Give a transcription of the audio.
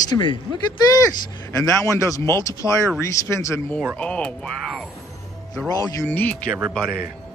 To me, look at this. And that one does multiplier, respins, and more. Oh, wow. They're all unique, everybody.